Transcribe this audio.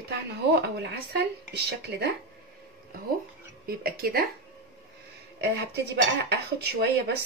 بتاعنا اهو، أو العسل بالشكل ده اهو، بيبقى كده. هبتدي بقى اخد شوية بس.